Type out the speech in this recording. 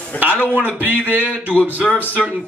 I don't want to be there to observe certain